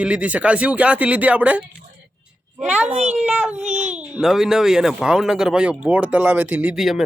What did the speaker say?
લીધી છે. કાલ શિવ ક્યાંથી લીધી આપણે? નવી નવી. નવી નવી. અને ભાવનગર ભાઈઓ બોર્ડ તલાવેથી લીધી અમે.